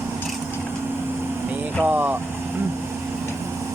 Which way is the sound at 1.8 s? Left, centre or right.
Right.